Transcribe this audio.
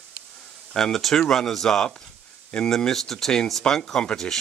And the two runners-up in the Mr. Teen Spunk competition.